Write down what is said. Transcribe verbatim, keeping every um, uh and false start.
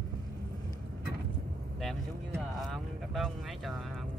Đem xuống dưới ông đất đông ấy cho ông.